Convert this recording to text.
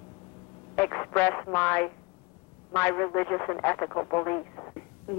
Express my religious and ethical beliefs.